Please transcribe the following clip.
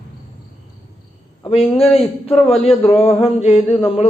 അപ്പോൾ ഇങ്ങനെ ഇത്ര വലിയ ദ്രോഹം ചെയ്ത് നമ്മൾ